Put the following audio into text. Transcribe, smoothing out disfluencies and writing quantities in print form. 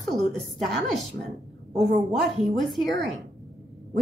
Absolute astonishment over what he was hearing.